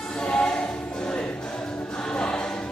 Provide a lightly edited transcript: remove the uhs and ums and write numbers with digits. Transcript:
4, 3, 4.